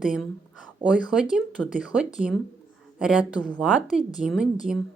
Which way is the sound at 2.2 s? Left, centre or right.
Right.